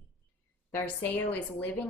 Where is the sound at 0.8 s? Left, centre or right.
Left.